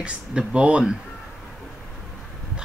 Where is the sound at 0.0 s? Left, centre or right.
Centre.